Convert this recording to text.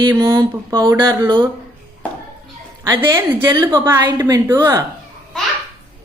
Cream, పౌడర్లు. అదే జెల్లు పాప, ఆయింట్మెంటు.